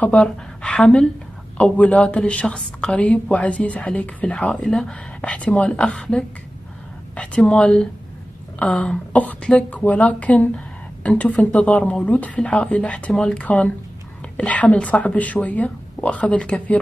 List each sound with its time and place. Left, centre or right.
0.0 s a woman's voice: centre
4.6 s speech: centre
5.2 s a woman's voice: centre